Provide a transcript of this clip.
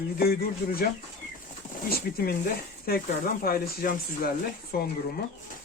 Videoyu durduracağım. İş bitiminde tekrardan paylaşacağım sizlerle son durumu.